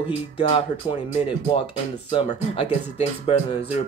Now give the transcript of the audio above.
He got her 20-minute walk in the summer. I guess he thinks it's better than 0.